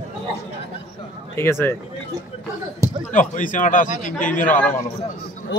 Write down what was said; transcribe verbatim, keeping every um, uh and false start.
ঠিক আছে। ওই সিনেমাটা আছে টিম টিমেরও আরো ভালো।